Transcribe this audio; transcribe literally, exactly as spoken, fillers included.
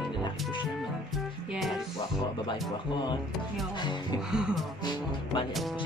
Lalaki po siya, man. Yes. Lalaki po ako, babae po ako. Yo. Bali ako po.